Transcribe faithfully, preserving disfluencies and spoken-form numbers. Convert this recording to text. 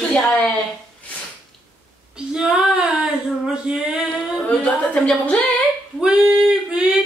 Je dirais. Bien, j'ai mangé. Euh, t'aimes bien manger? Oui, oui.